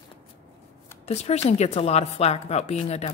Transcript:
This person gets a lot of flack about being a